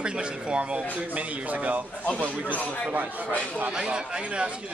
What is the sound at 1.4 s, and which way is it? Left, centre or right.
Speech, right.